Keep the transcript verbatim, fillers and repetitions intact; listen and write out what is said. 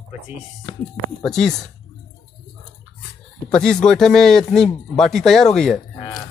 पच्चीस। पच्चीस पच्चीस गोईठे में इतनी बाटी तैयार हो गई है। हाँ।